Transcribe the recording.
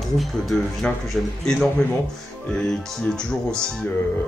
Groupe de vilains que j'aime énormément et qui est toujours aussi